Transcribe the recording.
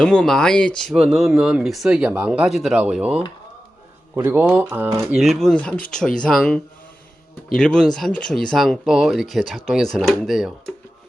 너무 많이 집어넣으면 믹서기가 망가지더라고요. 그리고 1분 30초 이상, 1분 30초 이상 또 이렇게 작동해서는 안 돼요.